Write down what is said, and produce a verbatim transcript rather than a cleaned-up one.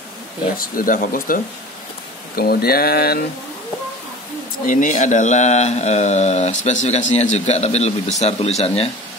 Ya, sudah fokus tuh. Kemudian ini adalah eh, spesifikasinya juga, tapi lebih besar tulisannya.